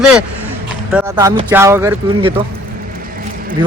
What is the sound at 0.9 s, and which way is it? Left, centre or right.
Speech, centre.